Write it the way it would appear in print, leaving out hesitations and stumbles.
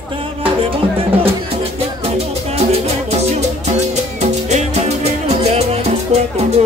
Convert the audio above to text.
Estaba de monte en monte, la gente loca de la emoción. En el ring luchaban los cuatro.